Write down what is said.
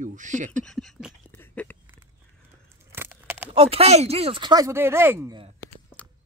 You shit. Okay, Jesus Christ, what are you doing?